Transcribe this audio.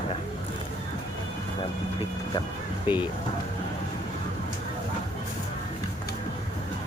นะ น้ำพริกกะปิ